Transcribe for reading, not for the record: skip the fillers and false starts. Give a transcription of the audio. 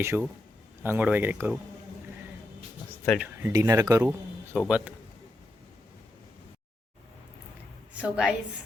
होऊ, आंघोळ वगैरे करू, मस्त डिनर करू सोबत. So guys.